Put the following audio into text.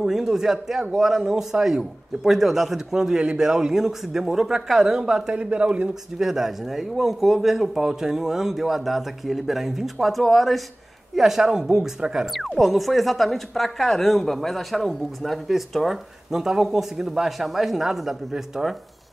Windows e até agora não saiu. Depois deu data de quando ia liberar o Linux e demorou pra caramba até liberar o Linux de verdade, né? E o Uncover, o Paul 21, deu a data que ia liberar em 24 horas e acharam bugs pra caramba. Bom, não foi exatamente pra caramba, mas acharam bugs na App Store, não estavam conseguindo baixar mais nada da App Store.